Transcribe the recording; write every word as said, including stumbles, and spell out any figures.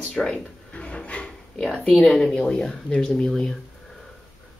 Stripe. Yeah, Athena and Amelia. There's Amelia.